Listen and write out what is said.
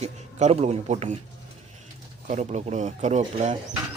கருவேப்பிலை கொஞ்சம் போட்டுருங்க. கருவேப்பிலை கூட, கருவேப்பிலை.